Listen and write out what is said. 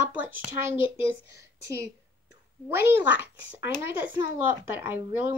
Let's try and get this to 20 likes. I know that's not a lot, but I really